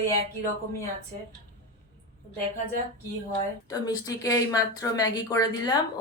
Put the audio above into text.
একই রকমই আছে। দেখা যাক কি হয়। তো মিষ্টিকে এই মাত্র ম্যাগি করে দিলাম।